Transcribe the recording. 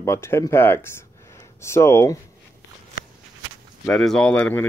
About 10 packs. So that is all that I'm going to